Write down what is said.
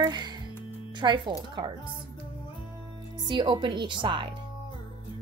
Trifold cards. So you open each side.